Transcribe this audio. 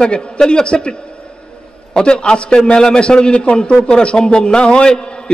থাকে, তাহলে you accept it. অতএব আজকের মেলামেশারও যদি কন্ট্রোল করা সম্ভব না হয়।